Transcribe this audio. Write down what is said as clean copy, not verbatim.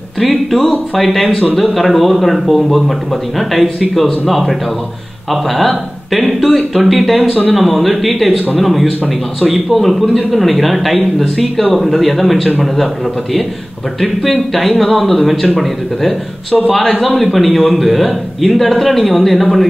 3 to 5 times வந்து current over current போகும்போது மட்டும் பார்த்தீங்கன்னா type C curves வந்து ஆப்ரேட் ஆகும். அப்போ 10 to 20 times வந்து நம்ம வந்து டி டைப்ஸ்க்கு வந்து நம்ம யூஸ் பண்ணிக்கலாம். ஸோ இப்போ உங்களுக்கு புரிஞ்சிருக்குன்னு நினைக்கிறேன் டைப் இந்த சி கர்வ் அப்படின்றது எதை மென்ஷன் பண்ணுது அப்படின்றத பற்றி. அப்போ ட்ரிப்பிங் டைமை தான் வந்து அது மென்ஷன் பண்ணிட்டு இருக்குது. So for example இப்போ நீங்கள் வந்து இந்த இடத்துல நீங்கள் வந்து என்ன பண்ணுறீங்க?